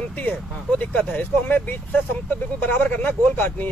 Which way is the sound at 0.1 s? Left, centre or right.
Left.